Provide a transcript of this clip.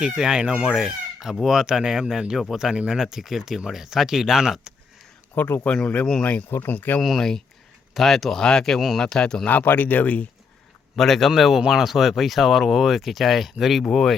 ક્યાંય ન મળે. આ ભુવાતાને એમને એમ જો પોતાની મહેનતથી કીર્તિ મળે. સાચી દાનત, ખોટું કોઈનું લેવું નહીં, ખોટું કહેવું નહીં. થાય તો હા કહેવું, ન થાય તો ના પાડી દેવી. ભલે ગમે એવો માણસ હોય, પૈસાવાળો હોય કે ચાહે ગરીબ હોય.